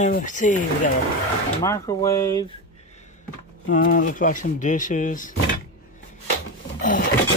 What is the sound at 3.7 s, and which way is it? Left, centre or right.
Speech, left.